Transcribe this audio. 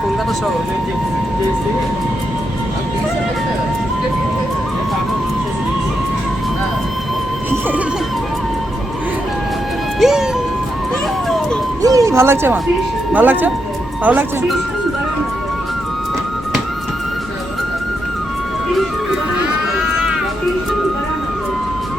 কলকাতা শহর। ভালো লাগছে মা, ভালো লাগছে, ভালো লাগছে।